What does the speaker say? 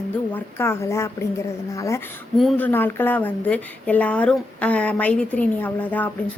வந்து ஒர்க் ஆகலை அப்படிங்கிறதுனால 3 நாட்களாக வந்து எல்லாரும் மைவித்திரி நீ அவ்வளோதான் அப்படின்னு.